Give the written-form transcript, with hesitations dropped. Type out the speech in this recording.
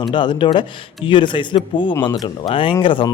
അതിന്റെ കൂടെ ഈ ഒരു സൈസിൽ പൂവും വന്നിട്ടുണ്ട്. ഭയങ്കര.